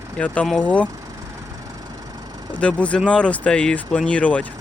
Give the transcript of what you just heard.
І отам ого, де бузина росте, і спланувати.